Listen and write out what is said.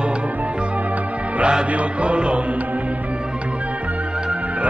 Radio Colón.